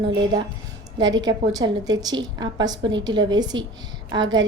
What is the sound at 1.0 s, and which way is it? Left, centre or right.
Speech, right.